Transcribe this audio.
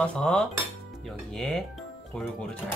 떠서 여기에 골고루 잘.